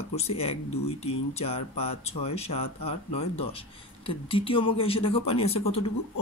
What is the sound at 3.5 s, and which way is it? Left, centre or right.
Speech, centre.